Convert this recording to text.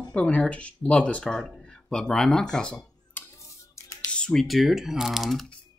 Bowman Heritage. Love this card. Love Brian Mountcastle. Sweet dude.